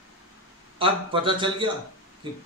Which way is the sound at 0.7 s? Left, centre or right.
Centre.